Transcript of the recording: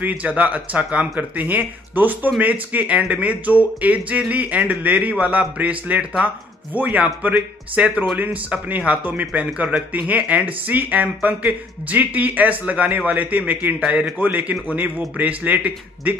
ज्यादा अच्छा काम करते हैं। दोस्तों मैच के एंड में जो एजे ली एंड लेरी वाला ब्रेसलेट था वो यहाँ पर सेथ रोलिंस अपने हाथों में पहनकर रखते हैं and CM Punk GTS लगाने वाले थे मैकिंटायर को, लेकिन उन्हें वो ब्रेसलेट दिख